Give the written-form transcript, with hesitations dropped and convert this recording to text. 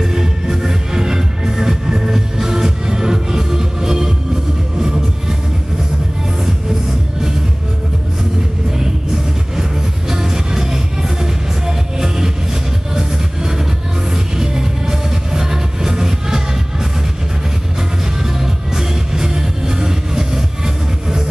(no speech)